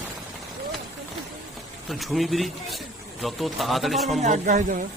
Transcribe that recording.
তো ঝুমি ব্রিজ যত তাড়াতাড়ি সম্ভব।